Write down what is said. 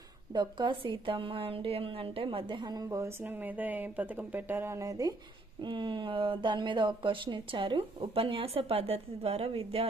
Dokka Seethamma. MDM అంటే మధ్యాహ్నం భోజనం మీద ఏ పథకం పెట్టారు అనేది దాని మీద ఒక క్వశ్చన్ ఇచ్చారు. ఉపన్యాస పద్ధతి ద్వారా విద్యా.